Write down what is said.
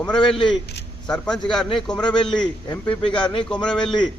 కొమరవెల్లి సర్పంచ్ గారిని, కొమరవెల్లి ఎంపీపీ గారిని, కొమరవెల్లి